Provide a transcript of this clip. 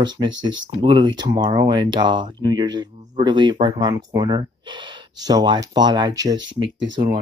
Christmas is literally tomorrow, and New Year's is really right around the corner. So I thought I'd just make this little